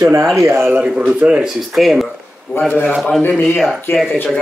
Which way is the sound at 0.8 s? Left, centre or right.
Centre.